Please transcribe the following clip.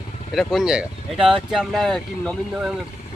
এটা কোন জায়গা? এটা হচ্ছে আপনার কি নবীন।